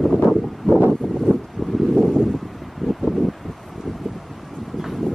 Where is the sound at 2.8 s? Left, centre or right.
Centre.